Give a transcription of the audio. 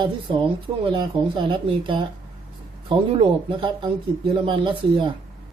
ที่ 2 ช่วงเวลาของสหรัฐอเมริกา ของยุโรปนะครับ อังกฤษเยอรมันรัสเซีย